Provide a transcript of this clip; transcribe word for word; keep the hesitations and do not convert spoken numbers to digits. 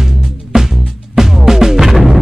(no speech)